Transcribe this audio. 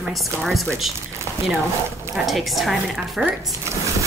My scars, which, you know, that takes time and effort.